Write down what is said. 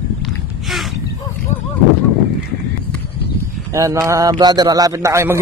Yan mga brother, malapit na kami.